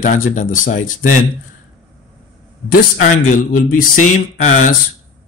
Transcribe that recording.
Tangent on the sides, then this angle will be same as